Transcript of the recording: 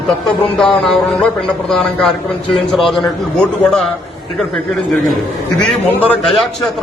దత్త బృందావన ఆవరణలో పిండ ప్రదానం కార్యక్రమం చేయించరాదు అనేటువంటి బోర్డు కూడా ఇక్కడ పెట్టేయడం జరిగింది. ఇది ముందర గయాక్షేత్రం.